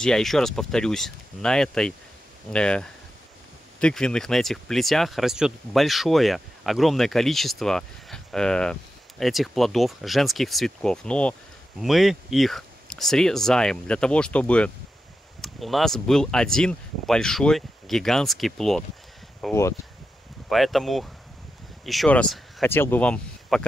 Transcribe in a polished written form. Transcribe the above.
Друзья, еще раз повторюсь, на этой тыквенных, на этих плетях растет большое, огромное количество этих плодов, женских цветков. Но мы их срезаем для того, чтобы у нас был один большой гигантский плод. Вот. Поэтому еще раз хотел бы вам показать.